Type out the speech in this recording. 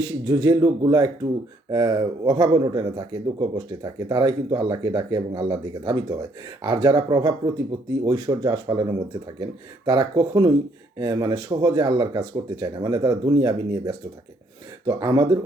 যে লোকগুলা একটু অভাব অনটনে থাকে, দুঃখ কষ্টে থাকে, তারাই কিন্তু আল্লাহকে ডাকে এবং আল্লাহর দিকে ধাবিত হয়। আর যারা প্রভাব প্রতিপত্তি, ঐশ্বর্য আস্ফালনের মধ্যে থাকেন, তারা কখনোই মানে সহজে আল্লাহর কাজ করতে চায় না, মানে তারা দুনিয়াবি নিয়ে ব্যস্ত থাকে। তো আমাদের।